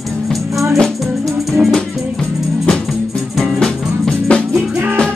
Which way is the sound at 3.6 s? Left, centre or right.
Centre.